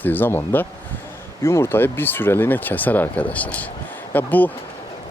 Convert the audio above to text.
Zaman da yumurtayı bir süreliğine keser arkadaşlar. Ya bu.